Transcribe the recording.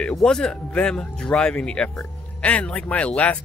It wasn't them driving the effort. And like my last